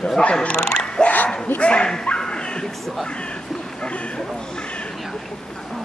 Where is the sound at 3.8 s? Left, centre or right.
Left.